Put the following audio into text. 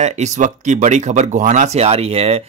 इस वक्त की बड़ी खबर गोहाना से आ रही है।